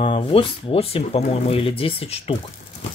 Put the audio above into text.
8, по-моему, или 10 штук.